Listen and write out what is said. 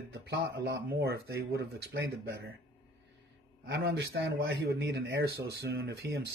The plot a lot more if they would have explained it better. I don't understand why he would need an heir so soon if he himself